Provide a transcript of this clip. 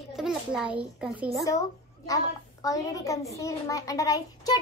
So we'll apply concealer. So I've already concealed my under eyes.